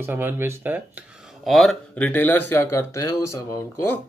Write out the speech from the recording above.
सामान बेचता है और रिटेलर्स क्या करते हैं, उस अमाउंट को।